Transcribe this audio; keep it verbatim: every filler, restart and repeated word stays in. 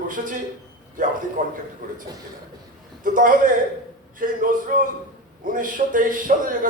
বসেছি যে আপনি কন্ট্যাক্ট করেছেন কিনা। তো তাহলে সেই নজরুল উনিশশো তেইশ সালে যেটা।